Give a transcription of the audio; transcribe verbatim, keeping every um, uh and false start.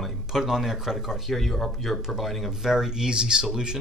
Even put it on their credit card. Here you are, you're providing a very easy solution.